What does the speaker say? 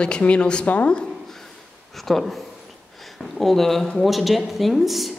The communal spa. We've got all the water jet things.